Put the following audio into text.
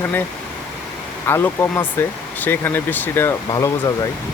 এখানে আলো কম আছে, সেখানে বৃষ্টিটা ভালো বোঝা যায়।